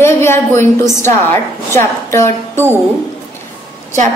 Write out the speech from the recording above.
Today we are going to start chapter 2.